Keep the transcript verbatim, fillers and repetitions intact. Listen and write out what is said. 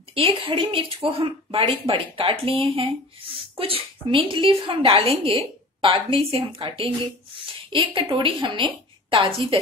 एक हरी मिर्च को हम बारीक बारीक काट लिए हैं। कुछ मिंट लीफ हम डालेंगे, बाद में इसे हम काटेंगे। एक कटोरी हमने ताजी दही।